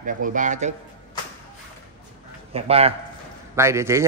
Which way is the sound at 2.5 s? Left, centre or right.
Centre.